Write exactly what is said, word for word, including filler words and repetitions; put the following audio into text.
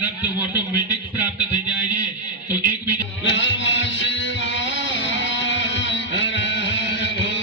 Automatic પ્રાપ્ત થઈ જાય છે. તો એકબીજા નમઃ શિવાય, હર હર.